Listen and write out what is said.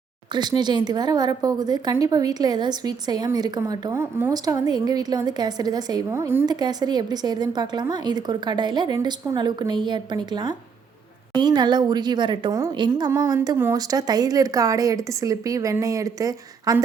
கிருஷ்ண ஜெயந்தி வேறு வரப்போகுது. கண்டிப்பாக வீட்டில் ஏதாவது ஸ்வீட் செய்யாமல் இருக்க மாட்டோம். மோஸ்ட்டாக வந்து எங்கள் வீட்டில் வந்து கேசரி தான் செய்வோம். இந்த கேசரி எப்படி செய்கிறதுன்னு பார்க்கலாமா? இதுக்கு ஒரு கடாயில் 2 ஸ்பூன் அளவுக்கு நெய் ஆட் பண்ணிக்கலாம். நெய் நல்லா உருகி வரட்டும். எங்கள் அம்மா வந்து மோஸ்ட்டாக தயிரில் இருக்க ஆடை எடுத்து சிலுப்பி வெண்ணெய் எடுத்து அந்த